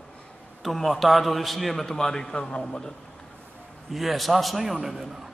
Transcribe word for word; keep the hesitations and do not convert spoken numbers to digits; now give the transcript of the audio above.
तुम मोहताज हो इसलिए मैं तुम्हारी कर रहा हूँ मदद, ये एहसास नहीं होने देना।